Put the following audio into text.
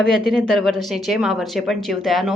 આવી હતી અને દર વર્ષની જેમ આ વર્ષે પણ જીવદયાનો.